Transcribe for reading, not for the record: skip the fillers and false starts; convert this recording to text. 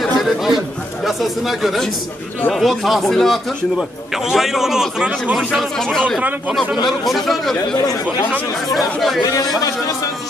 Belediye yasasına göre o tahsilatın Şimdi bak. Ya o ayrı, onu oturalım konuşalım. Onu oturalım konuşalım. Ama bunları konuşamıyoruz. Konuşalım. Belediye başkanı sensiz.